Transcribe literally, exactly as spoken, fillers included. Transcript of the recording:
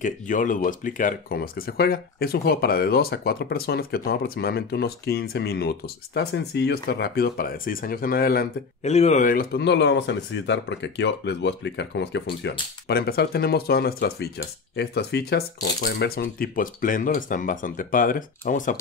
Que yo les voy a explicar cómo es que se juega. Es un juego para de dos a cuatro personas que toma aproximadamente unos quince minutos. Está sencillo, está rápido para de seis años en adelante. El libro de reglas pues no lo vamos a necesitar porque aquí yo les voy a explicar cómo es que funciona. Para empezar tenemos todas nuestras fichas. Estas fichas, como pueden ver, son tipo Splendor, están bastante padres. Vamos a